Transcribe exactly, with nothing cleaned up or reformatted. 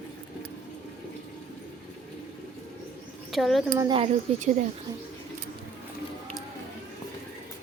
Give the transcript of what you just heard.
চলো তোমাদের আরও কিছু দেখাই।